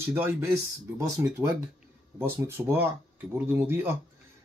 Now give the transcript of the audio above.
HD IPS ببصمه وجه وبصمه صباع، keyboard مضيئة.